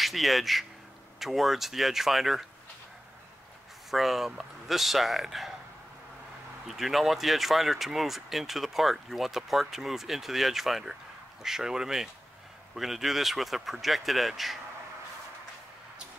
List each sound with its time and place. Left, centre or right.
0.0 s speech: centre
3.9 s speech: centre
6.7 s speech: centre